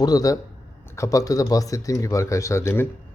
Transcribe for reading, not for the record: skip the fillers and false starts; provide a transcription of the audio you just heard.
Burada da kapakta da bahsettiğim gibi arkadaşlar demin.